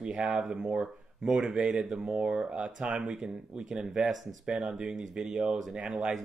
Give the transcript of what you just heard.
We have, the more motivated, the more time we can invest and spend on doing these videos and analyzing.